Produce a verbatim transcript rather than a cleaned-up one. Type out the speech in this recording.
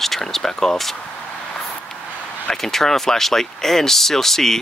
Just turn this back off. I can turn on the flashlight and still see.